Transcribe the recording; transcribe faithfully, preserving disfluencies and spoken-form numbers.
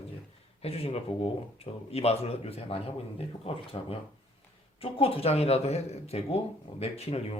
이제 해주신 걸 보고 저도 이 마술을 요새 많이 하고 있는데 효과가 좋더라고요. 쪼코 두 장이라도 해도 되고 뭐 냅킨을 이용.